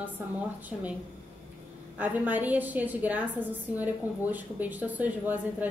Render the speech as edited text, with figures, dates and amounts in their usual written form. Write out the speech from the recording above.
Nossa morte. Amém. Ave Maria, cheia de graças, o Senhor é convosco. Bendita sois vós entre as